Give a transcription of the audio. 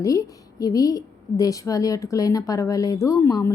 ఇవి దేశవాళీ అటుకులైనా పర్వాలేదు, మామూలు.